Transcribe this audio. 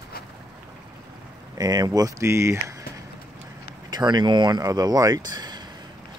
And with the turning on of the light,